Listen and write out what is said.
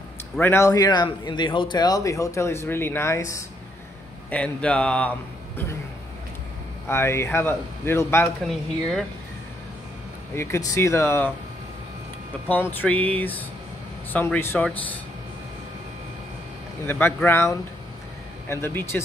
Right now here I'm in the hotel. The hotel is really nice, and I have a little balcony here. You could see the palm trees, some resorts in the background, and the beaches.